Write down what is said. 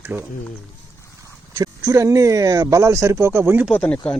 చెట్టు చూడు, అన్ని బలాలు సరిపోక వంగిపోతాయి.